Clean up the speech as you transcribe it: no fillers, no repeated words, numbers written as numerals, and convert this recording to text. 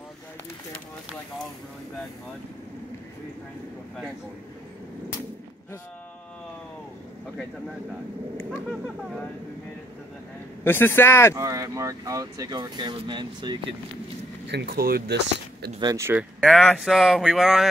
Oh, guys, be careful. It's like all really bad mud. We trying to go fast. No. Okay, it's not bad. Guys, we made it to the end. This is sad. All right, Mark, I'll take over cameraman so you can conclude this adventure. Yeah, so we went on